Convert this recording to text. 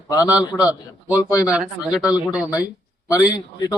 ప్రాణాలు కూడా కోల్పోయిన సంఘటనలు కూడా ఉన్నాయి. మరి ఇటు.